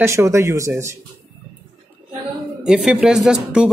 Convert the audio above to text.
Us show the usage. If we press the two